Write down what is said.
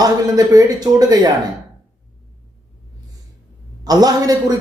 അള്ളാഹുവിൽ നിന്ന് പേടിച്ചോടുകയാണ്. അള്ളാഹുവിനെ കുറിച്ച്.